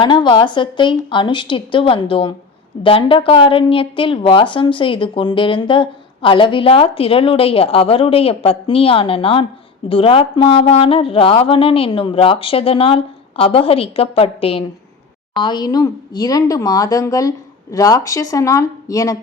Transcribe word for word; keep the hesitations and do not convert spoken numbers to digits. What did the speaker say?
வனவாசத்தை அனுஷ்டித்து வந்தோம். தண்டகாரண்யத்தில் வாசம் செய்து கொண்டிருந்த அளவிலாத் திரளுடைய அவருடைய பத்னியான நான் துராத்மாவான ராவணன் என்னும் ராக்ஷதனால் அபகரிக்கப்பட்டேன். ஆயினும் இரண்டு மாதங்கள் ராக்ஷசனால் எனக்கு.